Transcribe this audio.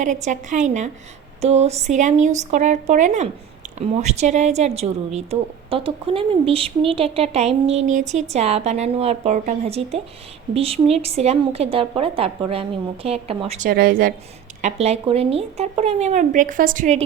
চা খাই না। তো সিরাম ইউজ করার পরে না ময়শ্চারাইজার জরুরি। তো ততক্ষণে আমি 20 মিনিট একটা টাইম নিয়ে নিয়েছি চা বানানো আর পরোটা ভাজিতে। 20 মিনিট সিরাম মুখে দেওয়ার পরে তারপরে আমি মুখে একটা ময়শ্চারাইজার অ্যাপ্লাই করে নিয়ে তারপরে আমি আমার ব্রেকফাস্ট রেডি।